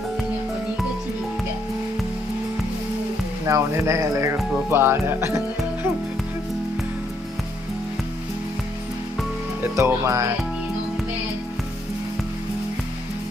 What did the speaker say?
เนี่ยวันนี้ก็ฉี่แบบ เน่าแน่ๆเลยครับตัวปลาเนี่ย เดี๋ยวโตมา แม่นี้น้องแม่